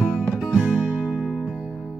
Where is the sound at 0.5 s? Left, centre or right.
Right.